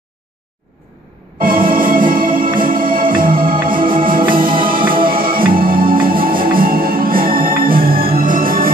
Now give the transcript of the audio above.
(no speech)